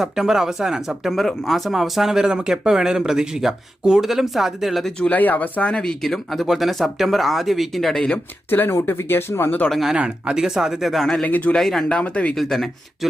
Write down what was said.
September മാസം അവസാനം വരെ നമുക്ക് എപ്പോൾ വേണേലും പ്രതീക്ഷിക്കാം. കൂടുതലും സാധ്യതയുള്ളത് ജൂലൈ അവസാന വീക്കിലും അതുപോലെ തന്നെ സെപ്റ്റംബർ ആദ്യ വീക്കിന്റെ ഇടയിലും ചില നോട്ടിഫിക്കേഷൻ വന്നു തുടങ്ങാനാണ് അധിക സാധ്യത. ഇതാണ്. അല്ലെങ്കിൽ ജൂലൈ രണ്ടാമത്തെ വീക്കിൽ തന്നെ,